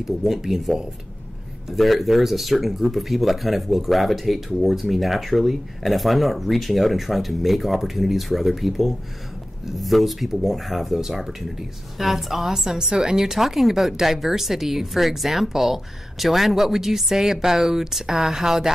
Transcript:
People won't be involved. There is a certain group of people that kind of will gravitate towards me naturally, and if I'm not reaching out and trying to make opportunities for other people, those people won't have those opportunities. That's awesome. So, and you're talking about diversity, for example. Joanne, what would you say about how that